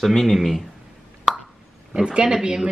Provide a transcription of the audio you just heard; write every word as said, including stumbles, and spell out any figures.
It's a mini me. It's gonna be a